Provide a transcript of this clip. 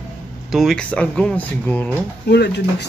2 weeks ago man siguro. Wala jud.